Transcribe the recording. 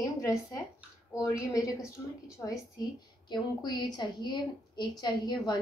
Same dress है और ये मेरे कस्टमर की चॉइस थी कि उनको ये चाहिए, एक चाहिए।